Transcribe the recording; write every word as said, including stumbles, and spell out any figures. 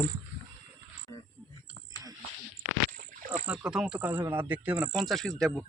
আপনার কথা মতো কাজ হবে না, আর দেখতে হবে না। পঞ্চাশ পিস দেখবো।